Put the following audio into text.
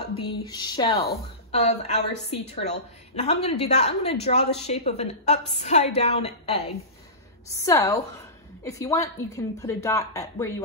The shell of our sea turtle. And how I'm gonna do that, I'm gonna draw the shape of an upside down egg. So if you want, you can put a dot at where you